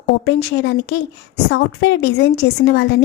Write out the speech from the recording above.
Open చేయడానికి software design చేసిన వాళ్ళని.